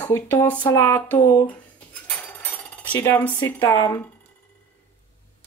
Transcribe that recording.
Chuť toho salátu. Přidám si tam.